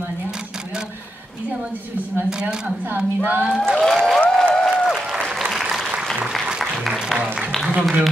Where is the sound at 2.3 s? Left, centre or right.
Centre.